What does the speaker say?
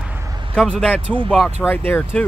Comes with that toolbox right there too.